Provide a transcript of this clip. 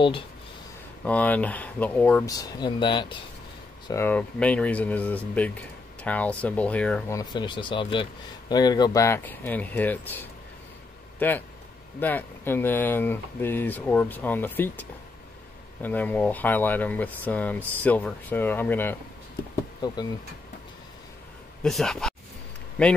On the orbs and that. So main reason is this big towel symbol here. I want to finish this object. Then I'm going to go back and hit that, that, and then these orbs on the feet. And then we'll highlight them with some silver. So I'm going to open this up. Main